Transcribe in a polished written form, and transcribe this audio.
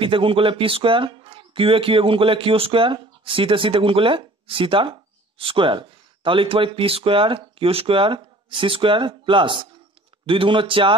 পিতে গুণ করলে P square, Q A Q A গুণ করলে কিউ স্কোয়ার, সিতে সিতে গুণ করলে সি তার স্কোয়ার। তাহলে লিখতে পারি P square Q square C square plus 2 দুগুণ 4।